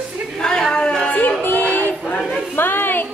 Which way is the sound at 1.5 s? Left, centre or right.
Left.